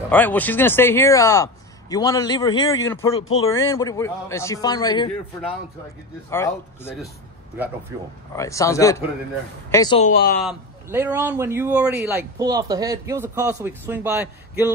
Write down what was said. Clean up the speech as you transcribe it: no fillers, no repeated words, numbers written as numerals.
All right, well, she's gonna stay here. You want to leave her here? You're gonna pull her in? Is she fine right here? Here for now until I get this out, because I just got no fuel. All right, sounds good. Put it in there. Hey, so later on when you already like pull off the head, give us a call so we can swing by, get a